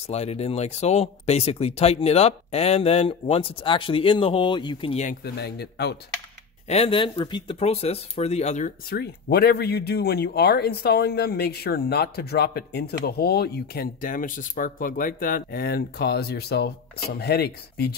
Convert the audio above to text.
Slide it in like so, basically tighten it up, and then once it's actually in the hole, you can yank the magnet out. And then repeat the process for the other three. Whatever you do when you are installing them, make sure not to drop it into the hole. You can damage the spark plug like that and cause yourself some headaches. Be